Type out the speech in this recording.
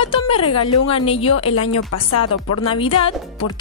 Gato me regaló un anillo el año pasado por Navidad porque